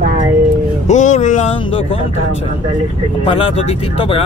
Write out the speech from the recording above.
Urlando contro il cielo. Ho parlato di Tinto.